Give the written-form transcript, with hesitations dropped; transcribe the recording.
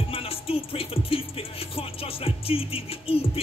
Man, I still pray for toothpick. Can't judge like Judy, we all.